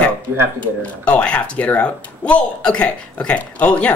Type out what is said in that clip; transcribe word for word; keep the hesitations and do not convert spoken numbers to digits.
You have to get her out. Oh, I have to get her out? Whoa, okay, okay. Oh, yeah.